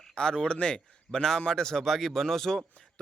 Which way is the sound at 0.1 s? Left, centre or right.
Centre.